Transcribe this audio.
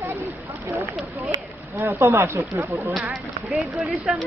A Tamás a főfotós. Végül is a